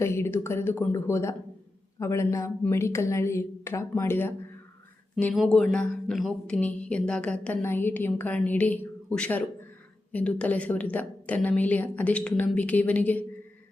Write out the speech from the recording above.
ಕೈ ಹಿಡಿದು ಕರೆದುಕೊಂಡು ಹೋದ. ಅವಳನ್ನು ಮೆಡಿಕಲ್ನಲ್ಲಿ ಡ್ರಾಪ್ ಮಾಡಿದ. ನೀನು ಹೋಗು ಅಣ್ಣ, ನಾನು ಹೋಗ್ತೀನಿ ಎಂದಾಗ ತನ್ನ ATM card ನೀಡಿ ಹುಷಾರು ಎಂದು ತಲೆ ಸವರಿದ. ತನ್ನ ಮೇಲೆ ಅದೆಷ್ಟು ನಂಬಿಕೆ ಇವನಿಗೆ.